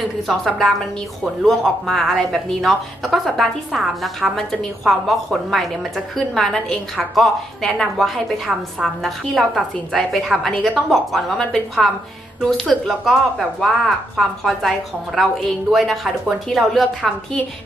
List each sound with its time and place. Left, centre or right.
0.4 s a woman's voice: centre